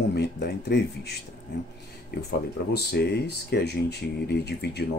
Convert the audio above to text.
Momento da entrevista, né? Eu falei para vocês que a gente iria dividir.